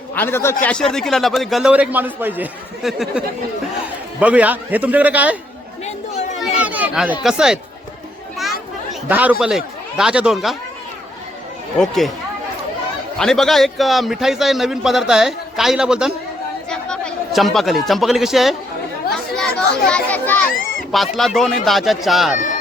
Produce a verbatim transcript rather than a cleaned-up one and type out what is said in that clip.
आणि त्याचा कॅशियर देखील आला पाहिजे, गल्ल्यावर एक माणूस पाहिजे. बघूया, हे तुमच्याकडे काय? अरे, कसं आहेत? दहा रुपयाला एक, दहाच्या दोन का? ओके. आणि बघा, एक अ, मिठाईचा एक नवीन पदार्थ आहे. काय हिला बोलतात? चंपाकली. चंपाकली कशी आहे? पाचला दोन आणि दहाच्या चार.